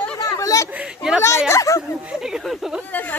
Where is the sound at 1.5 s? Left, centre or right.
Left.